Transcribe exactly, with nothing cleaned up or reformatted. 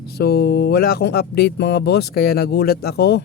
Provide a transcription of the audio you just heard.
So wala akong update mga boss, kaya nagulat ako.